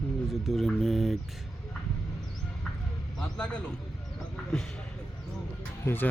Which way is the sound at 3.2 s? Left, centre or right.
Centre.